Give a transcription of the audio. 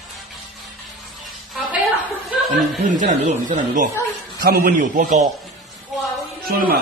好，可以了。你不是你在哪别动，你在哪别动。他们问你有多高，兄弟们。